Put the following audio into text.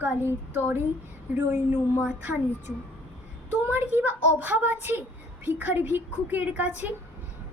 কালের তরে রইনু মাথা নিচু। তোমার কি বা অভাব আছে ভিখারি ভিক্ষুকের কাছে?